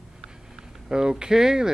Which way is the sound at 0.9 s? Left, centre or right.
Centre.